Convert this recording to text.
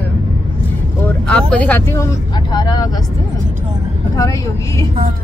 और आपको दिखाती हूँ 18 अगस्त, 18 ही होगी।